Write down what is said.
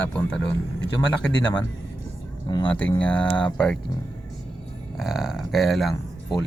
Punta doon. Medyo malaki din naman yung ating parking. Kaya lang full.